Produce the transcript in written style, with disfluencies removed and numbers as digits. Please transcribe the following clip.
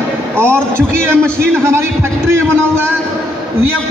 और चूंकि ये मशीन हमारी फैक्ट्री में बना हुआ है, we have.